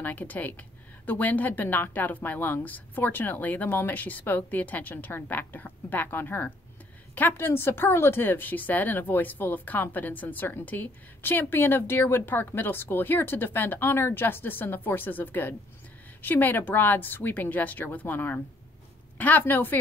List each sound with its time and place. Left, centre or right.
0.0 s speech: left